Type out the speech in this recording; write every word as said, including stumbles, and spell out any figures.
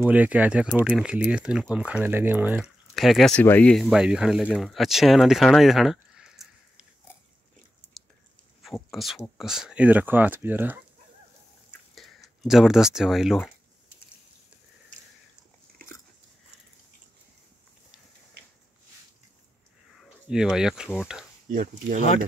वो लेके आए थे अखरोट इनके लिए, तो इनको हम खाने लगे हुए हैं। खै कैसे भाई, ये भाई भी खाने लगे हुए हैं। अच्छे हैं ना, दिखाना ये दिखाना, फोकस फोकस इधर रखो हाथ पे जरा, ज़बरदस्त है भाई। लो ये भाई अखरोट। ये टूटियां।